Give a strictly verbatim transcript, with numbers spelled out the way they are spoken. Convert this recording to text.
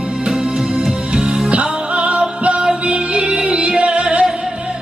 가빠 위에.